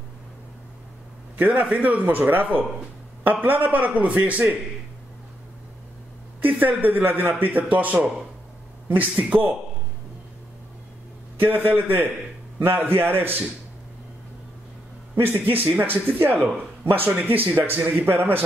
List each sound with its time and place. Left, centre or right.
1.4 s a man's voice: right
6.4 s a man's voice: right
11.4 s speech: right
15.1 s speech: right
18.1 s a man's voice: right